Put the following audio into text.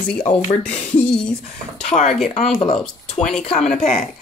Over these Target envelopes. 20 come in a pack.